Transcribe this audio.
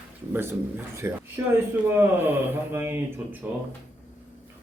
좀 말씀해 주세요. CIS가 상당히 좋죠.